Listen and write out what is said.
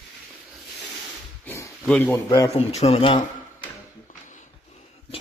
Go ahead and go in the bathroom and trim it out.